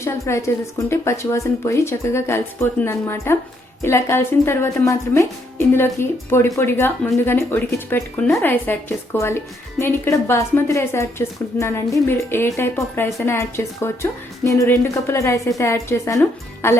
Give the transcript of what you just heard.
నిమిషాలు ఫ్రై చేసేసుకుంటే పచ్చివాసన పోయి చక్కగా కలిసిపోతుంది అనమాట. ఇలా కలిసిన తర్వాత మాత్రమే ఇందులోకి పొడి పొడిగా ముందుగానే ఉడికించి పెట్టుకున్న రైస్ యాడ్ చేసుకోవాలి. నేను ఇక్కడ బాస్మతి రైస్ యాడ్ చేసుకుంటున్నానండి. మీరు ఏ type of rice అయినా యాడ్ చేసుకోవచ్చు. నేను 2 కప్పుల రైస్ అయితే యాడ్ చేశాను.